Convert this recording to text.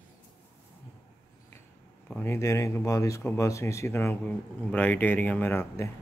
पानी देने के बाद इसको बस इसी तरह कोई ब्राइट एरिया में रख दें।